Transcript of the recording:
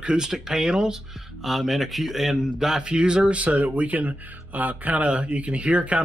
Acoustic panels and diffusers so that we can you can hear kind